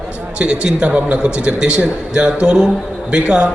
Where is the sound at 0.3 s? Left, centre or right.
Centre.